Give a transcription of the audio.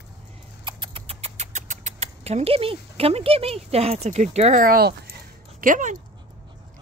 Come and get me. Come and get me. That's a good girl. Come on.